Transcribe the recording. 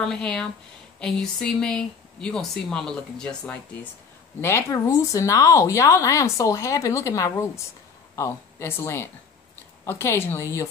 Birmingham and you see me, you're going to see mama looking just like this. Nappy roots and all. Y'all, I am so happy. Look at my roots. Oh, that's lint. Occasionally, you'll